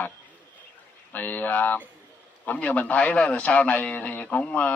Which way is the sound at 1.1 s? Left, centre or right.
Left.